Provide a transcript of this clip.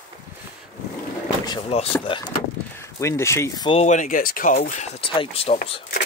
Which I've lost the window sheet for. When it gets cold, the tape stops.